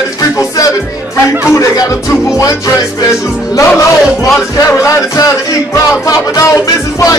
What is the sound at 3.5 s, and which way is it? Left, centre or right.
Music, left.